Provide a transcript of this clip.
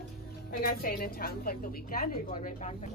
Are you guys staying in town for like the weekend, or are you going right back?